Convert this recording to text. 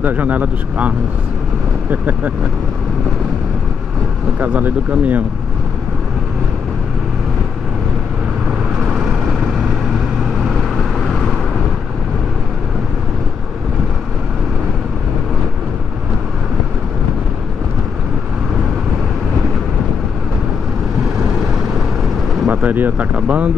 Da janela dos carros. No caso ali do caminhão. A bateria tá acabando.